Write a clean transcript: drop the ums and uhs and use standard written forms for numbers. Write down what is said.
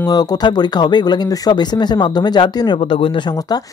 কোথায় পরীক্ষা হবে, এগুলো কিন্তু সব SMS এর মাধ্যমে জাতীয় নিরাপত্তা গোয়েন্দা সংস্থা।